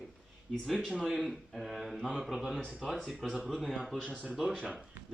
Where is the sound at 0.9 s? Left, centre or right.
Centre.